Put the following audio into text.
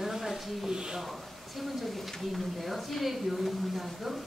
여러 가지 세분적이 있는데요. 세례 비용 분담금,